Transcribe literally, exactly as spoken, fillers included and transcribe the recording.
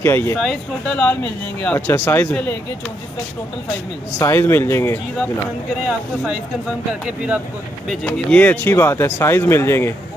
क्या ये? Size total आल मिल जाएंगे आपको। अच्छा, साइज से लेके चौंतीस तक टोटल साइज मिल जाएंगे। साइज मिल जाएंगे। चीज आप पसंद करें, आपको साइज कंफर्म करके फिर आपको भेजेंगे। ये अच्छी बात है, साइज मिल जाएंगे।